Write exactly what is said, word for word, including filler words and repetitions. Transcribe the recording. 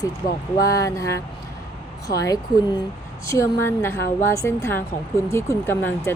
สิทธิ์บอกว่านะคะ ขอให้คุณเชื่อมั่นนะคะว่าเส้นทางของคุณที่คุณกำลังจะ